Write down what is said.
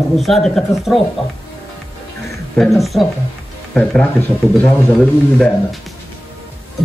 Sada katastrofa. Katastrofa. Pa je pratiš, a podržavaš Dalilu ili Dejana?